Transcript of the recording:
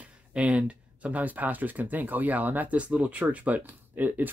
And sometimes pastors can think, oh yeah, I'm at this little church, but it's